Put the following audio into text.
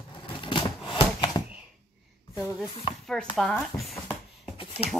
Okay, so this is the first box. Let's see.